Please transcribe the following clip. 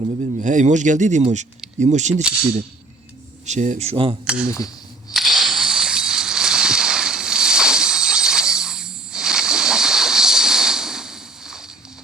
Mı bilmiyorum. He, emoji geldiydi emoji. Emoji şimdi çıktıydı. Şey şu aha elindeki.